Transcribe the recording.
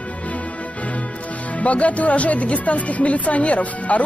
Богатый урожай дагестанских милиционеров.